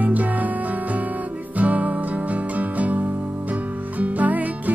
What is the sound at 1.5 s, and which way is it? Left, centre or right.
Music, right.